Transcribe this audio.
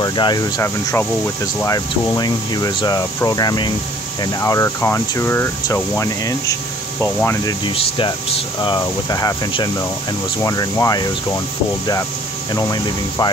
A guy who's having trouble with his live tooling. He was programming an outer contour to 1 inch, but wanted to do steps with a 1/2 inch endmill and was wondering why it was going full depth and only leaving 5